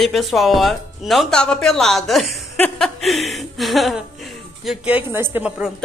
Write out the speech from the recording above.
Aí, pessoal, ó, não tava pelada. E o que que nós temos aprontando?